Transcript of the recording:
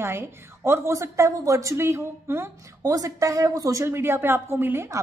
आए, और हो सकता है वो वर्चुअली हो, हो सकता है वो सोशल मीडिया पे आपको मिले।